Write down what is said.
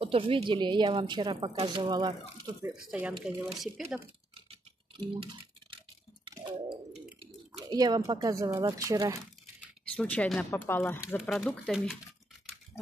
Вот тоже видели, я вам вчера показывала, тут стоянка велосипедов. Вот. Я вам показывала вчера, случайно попала за продуктами.